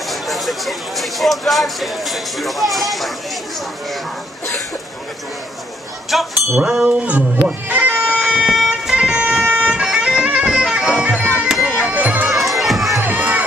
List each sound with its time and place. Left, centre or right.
0.1 s speech: centre
6.0 s speech: centre
6.6 s music: centre
7.9 s bagpipes: centre
8.3 s vehicle: centre
10.2 s bagpipes: centre
11.8 s music: right
12.3 s bagpipes: centre
13.0 s music: right